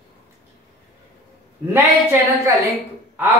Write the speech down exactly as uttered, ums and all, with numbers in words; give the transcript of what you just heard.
नए चैनल का लिंक आप।